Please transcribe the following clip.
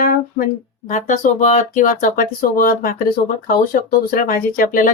भातासोबत किंवा चपातीसोबत, भाकरीसोबत खाऊ शकतो. दुसऱ्या भाजीची आपल्याला.